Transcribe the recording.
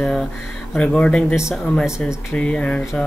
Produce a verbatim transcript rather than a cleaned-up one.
Uh, regarding this uh, message tree and uh,